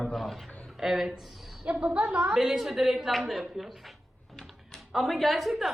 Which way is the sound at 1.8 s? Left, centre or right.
Right.